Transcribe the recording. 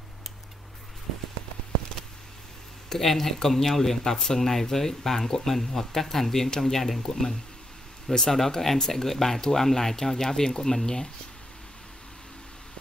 Các em hãy cùng nhau luyện tập phần này với bạn của mình hoặc các thành viên trong gia đình của mình. Rồi sau đó các em sẽ gửi bài thu âm lại cho giáo viên của mình nhé.